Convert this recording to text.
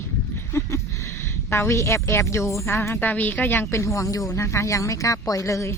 ตาวีแอบแอบอยู่นะคะตาวีก็ยังเป็นห่วงอยู่นะคะ ยังไม่กล้าปล่อยเลย